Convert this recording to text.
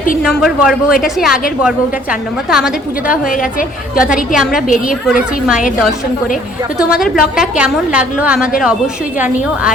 3 নম্বর বড়বউ, এটা সেই আগের বড়বউটা 4 নম্বর। তো আমাদের পুজো দেওয়া হয়ে গেছে, যথারীতি আমরা বেরিয়ে পড়েছি মায়ের দর্শন করে। তো তোমাদের ব্লগটা কেমন লাগলো আমাদের অবশ্যই জানিও। আর